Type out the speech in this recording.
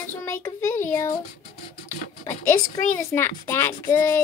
As well make a video. But this green is not that good.